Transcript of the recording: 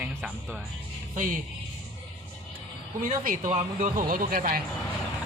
งสามตัว สี่ กูมีตั้งสี่ตัว มึงดูถูกว่ากูเกินไป